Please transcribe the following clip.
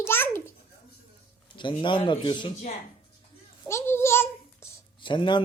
Sen ne anlatıyorsun? Yiyeceğim. Sen ne